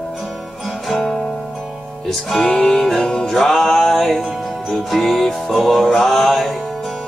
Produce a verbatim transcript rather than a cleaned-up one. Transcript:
Is clean and dry before I.